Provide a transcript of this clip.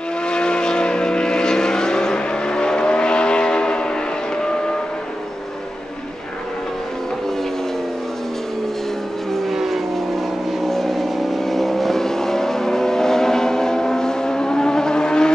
(no speech)